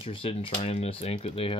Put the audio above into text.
Interested in trying this ink that they have.